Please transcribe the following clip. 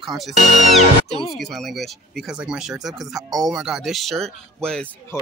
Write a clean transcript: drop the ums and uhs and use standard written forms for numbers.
Conscious. Oh, excuse my language. Because like my shirt's up. Because oh my god, this shirt was, hold